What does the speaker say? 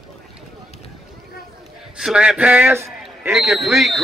Slant pass, incomplete.